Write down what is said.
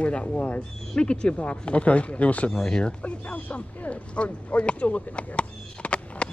Where that was. Let me get you a box. Okay, it was sitting right here. Oh, you found some good. Or you're still looking, I guess.